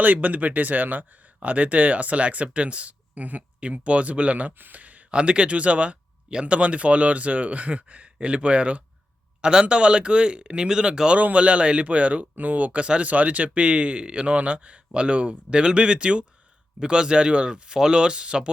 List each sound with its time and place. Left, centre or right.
0.0 s speech: right
3.6 s speech: right
4.7 s a sound: right
5.1 s speech: right
9.4 s speech: right
11.2 s speech: right
12.8 s speech: right
13.1 s speech: right